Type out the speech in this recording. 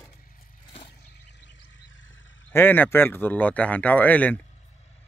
Heinäpelto tulee tähän. Tää on eilen.